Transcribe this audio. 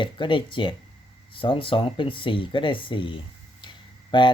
ก็ได้ 7 2 2 เป็น 4 ก็ได้ 4 8